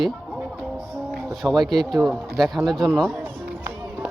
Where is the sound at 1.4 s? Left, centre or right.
Centre.